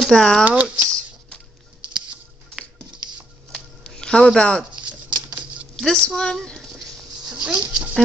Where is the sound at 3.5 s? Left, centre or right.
Centre.